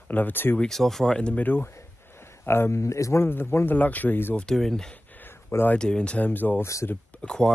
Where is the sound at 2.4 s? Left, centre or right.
Left.